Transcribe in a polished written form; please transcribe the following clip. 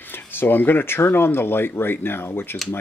So I'm going to turn on the light right now, which is my